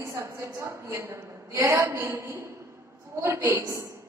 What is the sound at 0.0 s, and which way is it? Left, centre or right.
A woman's voice, right.